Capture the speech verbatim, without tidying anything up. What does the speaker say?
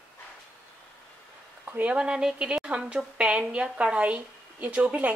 खोया बनाने के लिए हम जो पैन या कढ़ाई या जो भी लेंगे।